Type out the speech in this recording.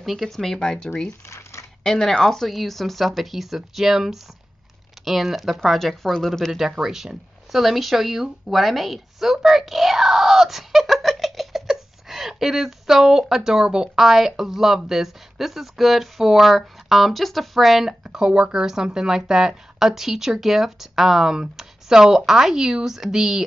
I think it's made by Darice. And then I also used some self-adhesive gems in the project for a little bit of decoration. So let me show you what I made. Super cute! It is so adorable. I love this. This is good for just a friend, a coworker, or something like that. A teacher gift. So I use the